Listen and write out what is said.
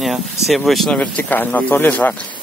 Всі обично вертикально, то лежак.